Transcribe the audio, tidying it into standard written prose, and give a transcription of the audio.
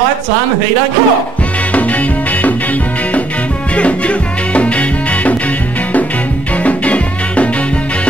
Son, he don't.